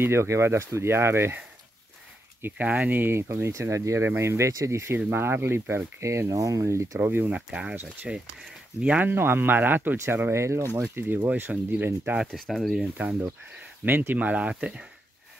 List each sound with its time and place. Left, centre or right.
0.0 s speech: right
2.5 s speech: right
4.5 s speech: right
7.0 s speech: right
7.3 s speech: centre
9.1 s speech: right
12.2 s speech: centre
12.8 s speech: right